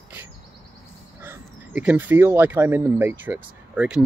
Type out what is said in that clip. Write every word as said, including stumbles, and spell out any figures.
It can feel like I'm in the Matrix, or it can